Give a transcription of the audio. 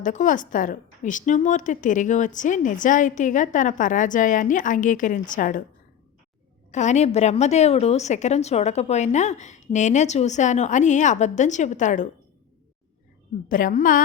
వద్దకు వస్తారు. విష్ణుమూర్తి తిరిగి వచ్చి నిజాయితీగా తన పరాజయాన్ని అంగీకరించాడు. కానీ బ్రహ్మదేవుడు శిఖరం చూడకపోయినా నేనే చూశాను అని అబద్ధం చెబుతాడు. బ్రహ్మ.